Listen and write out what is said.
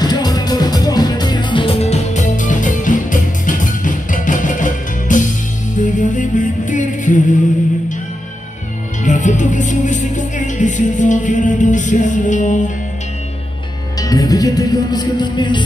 Llora por un pobre diablo. Deja de mentirte. La foto que subiste con él diciendo que era tu cielo. Baby, yo te conozco también.